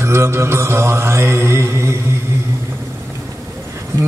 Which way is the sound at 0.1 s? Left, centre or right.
Right.